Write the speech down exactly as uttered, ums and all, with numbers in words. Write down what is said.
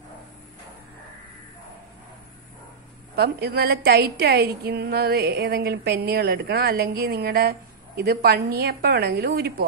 അപ്പം ഇത് നല്ല ടൈറ്റ് ആയിരിക്കുന്നത് ഏതെങ്കിലും പെന്നുകൾ എടുക്കണം, അല്ലെങ്കിൽ നിങ്ങളുടെ ഇത് പഞ്ഞി എപ്പോൾ വേണമെങ്കിലും ഊരിപ്പോവാം.